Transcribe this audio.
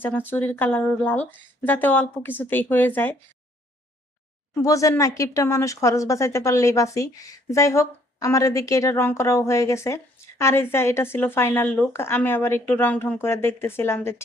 আমার চুড়ির কালারও লাল, যাতে অল্প কিছুতেই হয়ে যায়। বোঝেন না, কিপটা মানুষ খরচ বাঁচাইতে পারলেই বাঁচি। যাই হোক, আমার এদিকে এটা রং করাও হয়ে গেছে। আর এই যে এটা ছিল ফাইনাল লুক। আমি আবার একটু রং ঢং করে দেখতেছিলাম যে।